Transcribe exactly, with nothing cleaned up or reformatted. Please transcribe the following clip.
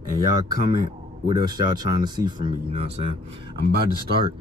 And y'all comment what else y'all trying to see from me, you know what I'm saying? I'm about to start.